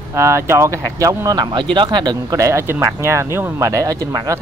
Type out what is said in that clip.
Cho cái hạt giống nó nằm ở dưới đất ha, đừng có để ở trên mặt nha. Nếu mà để ở trên mặt á.